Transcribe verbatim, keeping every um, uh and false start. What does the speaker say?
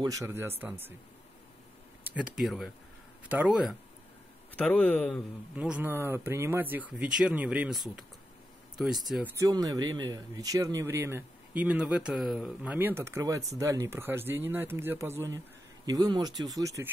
Больше радиостанций. Это первое. Второе. Второе, нужно принимать их в вечернее время суток. То есть в темное время, вечернее время. Именно в этот момент открывается дальнее прохождение на этом диапазоне, и вы можете услышать очень